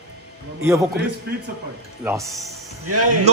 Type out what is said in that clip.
E eu vou comer. 3 pizzas, pai. Nossa. E aí?